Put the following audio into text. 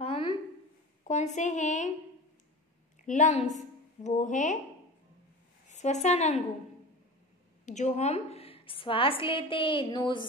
हम कौन से हैं? लंग्स, वो है श्वसन अंग, जो हम श्वास लेते नोज।